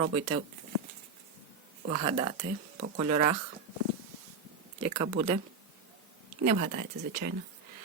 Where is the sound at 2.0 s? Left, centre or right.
Centre.